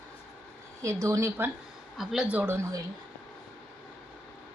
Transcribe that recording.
हे दोन्ही पण आपलं जोडून होईल.